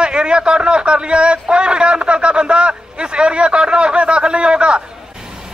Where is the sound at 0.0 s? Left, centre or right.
Right.